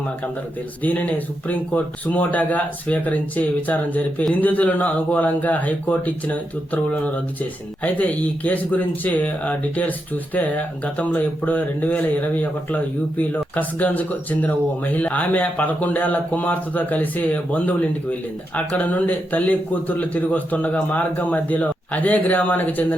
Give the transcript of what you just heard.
మనకందరికి తెలుసు. దీనిని సుప్రీంకోర్టు సుమోటాగా స్వీకరించి విచారణ జరిపి నిందితులను అనుకూలంగా హైకోర్టు ఇచ్చిన ఉత్తర్వులను రద్దు చేసింది. అయితే ఈ కేసు గురించి డీటెయిల్స్ చూస్తే గతంలో ఎప్పుడో 2021లో యూపీలో కస్గంజ్ కు చెందిన ఓ మహిళ ఆమె 11 ఏళ్ల కుమార్తెతో కలిసి బంధువుల ఇంటికి వెళ్ళింది. అక్కడ నుండి తల్లి కూతుర్లు తిరిగి వస్తుండగా మార్గం మధ్యలో అదే గ్రామానికి చెందిన